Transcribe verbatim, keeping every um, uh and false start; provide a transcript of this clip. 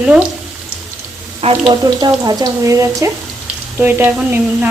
আর পটলটাও ভাজা হয়ে গেছে, তো এটা এখন।